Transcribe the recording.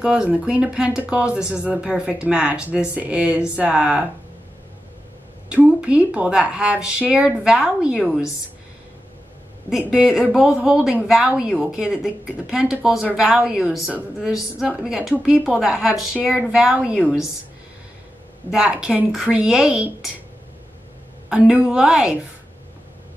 And the Queen of Pentacles, this is the perfect match. This is two people that have shared values. They're both holding value, okay? The Pentacles are values. So we got two people that have shared values that can create a new life.